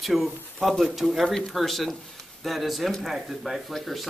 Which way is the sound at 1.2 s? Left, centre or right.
Centre.